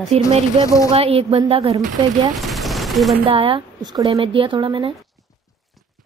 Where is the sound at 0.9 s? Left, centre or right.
Centre.